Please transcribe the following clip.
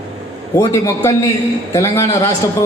కోటి మొక్కల్ని తెలంగాణ రాష్ట్ర.